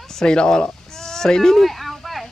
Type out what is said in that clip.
ស្រីល្អស្រីនេះ។